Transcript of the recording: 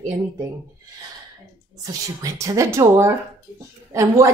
Anything. So she went to the door, and what